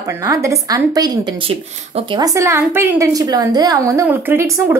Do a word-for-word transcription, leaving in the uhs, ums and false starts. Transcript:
அப்படின்னா that is unpaid internship, ஓகேவா? சில அன்பெய்ட் இன்டர்ன்ஷிப்பில் வந்து அவங்க வந்து உங்களுக்கு கிரெடிட்ஸும்.